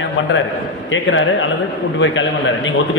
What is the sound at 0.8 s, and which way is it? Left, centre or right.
A man's voice, left.